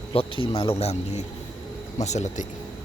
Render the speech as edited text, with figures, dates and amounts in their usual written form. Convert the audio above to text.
รถที่มาโรงแรมนี้ Maserati.